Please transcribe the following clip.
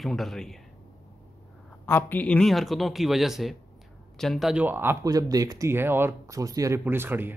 क्यों डर रही है? आपकी इन्हीं हरकतों की वजह से जनता जो आपको जब देखती है और सोचती है अरे पुलिस खड़ी है।